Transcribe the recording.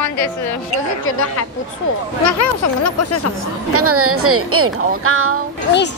です。我是觉得还不错。那还有什么？那个是什么？那个呢是芋头糕。你。